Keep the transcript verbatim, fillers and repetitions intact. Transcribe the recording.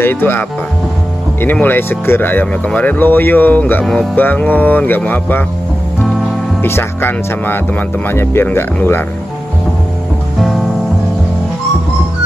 Itu apa? Ini mulai seger ayamnya. Kemarin loyo, nggak mau bangun, nggak mau apa. Pisahkan sama teman-temannya biar nggak nular.